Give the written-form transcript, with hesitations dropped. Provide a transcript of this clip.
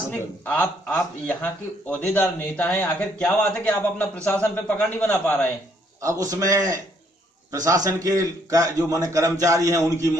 आप यहाँ के ओहदेदार नेता हैं, आखिर क्या बात है कि आप अपना प्रशासन पे पकड़ नहीं बना पा रहे हैं? अब उसमें प्रशासन के जो माने कर्मचारी हैं उनकी।